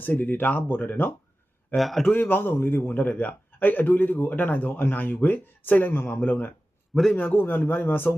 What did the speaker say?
စိတ်လေးတွေတအားပေါ်တတ်တယ်နော်။အဲအတွေးပေါင်းစုံလေးတွေဝင်တတ်တယ်ဗျ။အဲ့အတွေးလေးတွေကိုအတတ်နိုင်ဆုံးအနိုင်ယူပေးစိတ်လိုက်မှန်မှမလုံးနဲ့။မသိမြန်ကိုယ်မြန်လူများတွေမှာဆုံး။